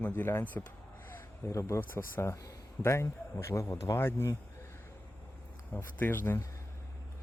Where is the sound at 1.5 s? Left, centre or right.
Left.